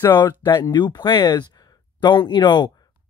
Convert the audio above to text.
So that new players don't, you know,